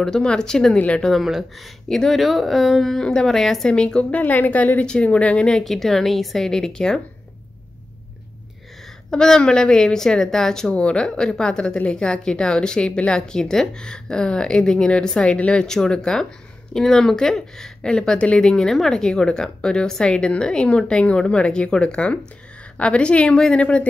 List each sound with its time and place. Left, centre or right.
0.0 s speech: centre
0.7 s a woman's voice: left
1.2 s speech: centre
1.9 s a woman's voice: centre
2.8 s speech: centre
3.7 s speech: centre
4.2 s a woman's voice: left
5.6 s a woman's voice: centre
9.1 s speech: centre
10.7 s a woman's voice: left
15.6 s speech: centre
18.4 s a woman's voice: centre